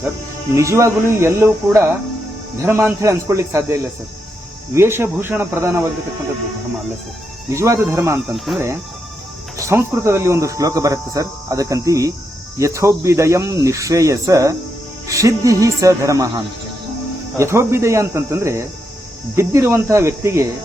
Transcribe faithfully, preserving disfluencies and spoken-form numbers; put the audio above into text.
Sir, ನಿಜವಾಗಲೂ ಎಲ್ಲವೂ ಕೂಡ ಧರ್ಮ ಅಂತ ಹೇಳಿ ಅನ್ಸ್ಕೊಳ್ಳಿಕ್ಕೆ ಸಾಧ್ಯ ಇಲ್ಲ ಸರ್. ವೇಷಭೂಷಣ ಪ್ರಧಾನವಾಗಿರ್ತಕ್ಕಂಥದ್ದು ಧರ್ಮ ಅಲ್ಲ ಸರ್. ನಿಜವಾದ ಧರ್ಮ ಅಂತಂತಂದ್ರೆ ಸಂಸ್ಕೃತದಲ್ಲಿ ಒಂದು ಶ್ಲೋಕ ಬರುತ್ತೆ ಸರ್, ಅದಕ್ಕಂತೀವಿ ಯಥೋಭ್ಯುದಯಂ ನಿಶ್ರೇಯಸ ಸಿದ್ಧಿ ಸ ಧರ್ಮ ಅಂತ ಹೇಳಿ. ಯಥೋಭ್ಯುದಯ ಅಂತಂತಂದ್ರೆ ಬಿದ್ದಿರುವಂತಹ ವ್ಯಕ್ತಿಗೆ.